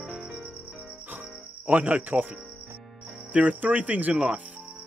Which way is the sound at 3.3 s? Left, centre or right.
Right.